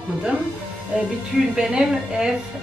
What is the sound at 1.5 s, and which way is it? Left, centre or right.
Speech, centre.